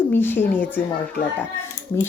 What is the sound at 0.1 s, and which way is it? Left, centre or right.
Speech, centre.